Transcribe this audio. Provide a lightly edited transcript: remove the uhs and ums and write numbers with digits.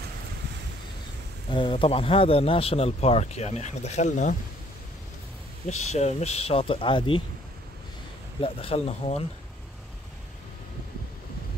طبعا هذا national park، يعني إحنا دخلنا مش شاطئ عادي، لا دخلنا هون.